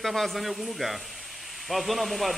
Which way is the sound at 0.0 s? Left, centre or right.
Centre.